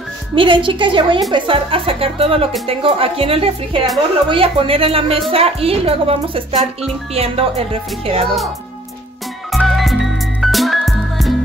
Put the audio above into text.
Miren, chicas, ya voy a empezar a sacar todo lo que tengo aquí en el refrigerador. Lo voy a poner en la mesa y luego vamos a estar limpiando el refrigerador.